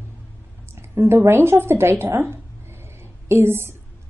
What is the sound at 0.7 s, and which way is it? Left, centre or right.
A woman's voice, right.